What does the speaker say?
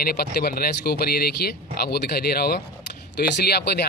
नए पत्ते बन रहे हैं इसके ऊपर, ये देखिए आपको दिखाई दे रहा होगा। तो इसलिए आपको ध्यान।